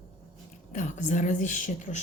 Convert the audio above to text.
Так, зараз іще трошки.